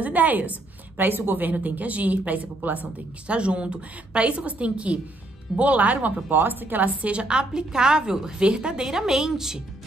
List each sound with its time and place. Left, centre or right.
0.0 s a woman's voice: right; by 9.6 s centre